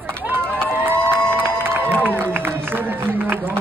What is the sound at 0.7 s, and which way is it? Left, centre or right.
Crowd, right.